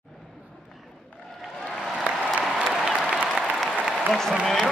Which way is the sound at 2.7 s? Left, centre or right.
Centre.